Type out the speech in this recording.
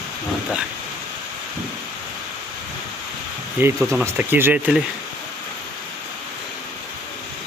Отак. І тут у нас такі жителі.